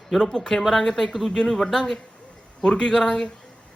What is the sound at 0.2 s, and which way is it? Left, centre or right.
Speech, centre.